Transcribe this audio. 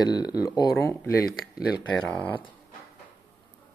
الأورو للقيراط.